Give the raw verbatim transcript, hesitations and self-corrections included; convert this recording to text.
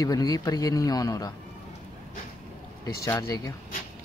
बन गई पर ये नहीं ऑन हो रहा, डिस्चार्ज है क्या?